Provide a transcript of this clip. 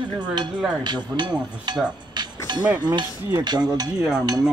The red light, you know to stop. Make mistake and go give her my.